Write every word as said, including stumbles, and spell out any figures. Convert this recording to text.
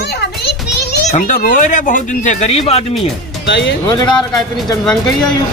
हम तो रोए रहे बहुत दिन से, गरीब आदमी है। रोजगार का इतनी जनसंख्या है।